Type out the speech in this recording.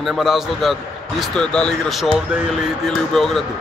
Nema razloga, isto je da li igraš ovde ili u Beogradu.